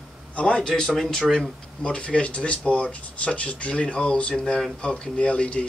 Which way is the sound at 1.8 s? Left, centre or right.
Left.